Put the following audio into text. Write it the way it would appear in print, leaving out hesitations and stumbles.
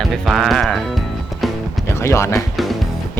ไฟฟ้า เดี๋ยวเขาหยอดนะ